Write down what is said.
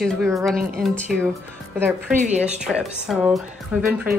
We were running into with our previous trip, so we've been pretty